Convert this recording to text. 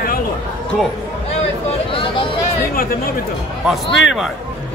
Ko? Snimate mobitel. Pa snimaj!